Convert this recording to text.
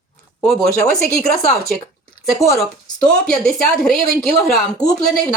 О Боже, ось який красавчик. Це короп 150 гривень кілограм, куплений в